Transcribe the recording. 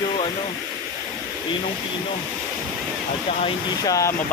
Ano, pinong-pino. At saka hindi siya.